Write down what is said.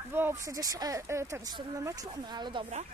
Bo przecież ten jestem namoczony, ale dobra.